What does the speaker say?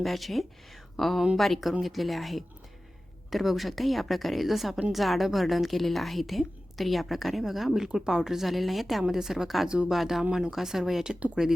Batch हे बारीक करून घेतलेले आहे. तर बघू शकता या प्रकारे जसं आपण जाडं भरडण केलेलं आहे इथे, तर या प्रकारे बघा बिलकुल पावडर झालेलं नाही आहे. त्यामध्ये सर्व काजू, बदाम, मनुका सर्व याचे तुकडे.